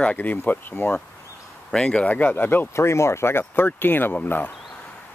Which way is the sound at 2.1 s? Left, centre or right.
Left.